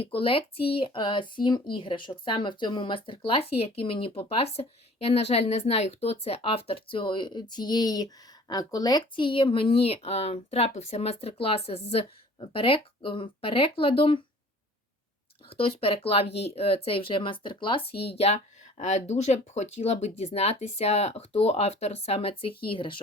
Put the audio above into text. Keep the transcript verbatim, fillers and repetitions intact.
Колекції сім іграшок. Саме в цьому майстер-класі, який мені попався. Я, на жаль, не знаю, хто це автор цього, цієї колекції. Мені трапився майстер-клас з перекладом. Хтось переклав їй цей вже майстер-клас, і я дуже б хотіла би дізнатися, хто автор саме цих іграшок.